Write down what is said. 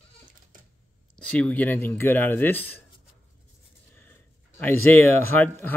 See if we get anything good out of this. Isaiah